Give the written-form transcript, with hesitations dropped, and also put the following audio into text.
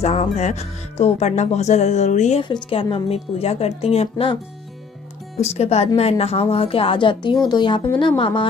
Exam है तो पढ़ना बहुत ज़्यादा ज़रूरी है। फिर उसके बाद मम्मी पूजा करती हैं अपना, उसके बाद मैं नहा वहा के आ जाती हूँ। तो यहाँ पे मैं ना मामा।